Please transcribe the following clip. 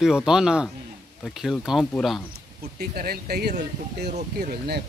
होतो ना तो खिलतो पूरा। पुट्टी करै ल कही रहल, पुट्टी रोकी रहल नै।